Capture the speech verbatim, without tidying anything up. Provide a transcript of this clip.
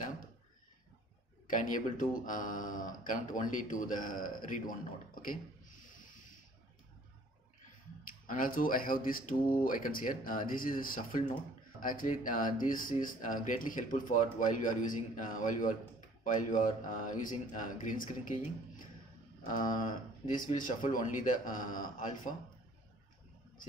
Lamp can able to uh, connect only to the read one node. Okay, and also I have these two icons here. Uh, this is a shuffle node. Actually, uh, this is uh, greatly helpful for while you are using uh, while you are while you are uh, using uh, green screen keying. Uh, this will shuffle only the uh, alpha.